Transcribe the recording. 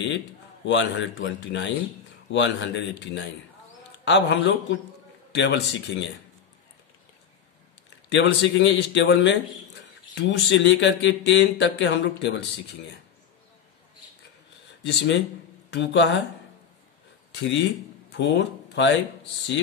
129, 189। अब हम लोग कुछ टेबल सीखेंगे। इस टेबल में 2 से लेकर के 10 तक के हम लोग टेबल सीखेंगे, जिसमें 2 का है 3, 4, 5, 6।